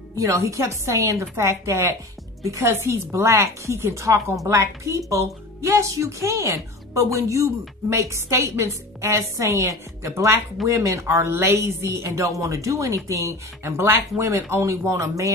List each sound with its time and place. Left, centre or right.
0.2 s speech: right